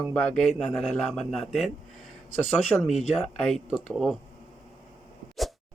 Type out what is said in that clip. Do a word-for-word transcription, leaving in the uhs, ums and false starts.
Ng bagay na nalalaman natin sa social media ay totoo.